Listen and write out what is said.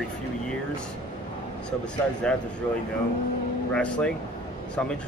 Few years. So besides that, there's really no wrestling. So I'm interested.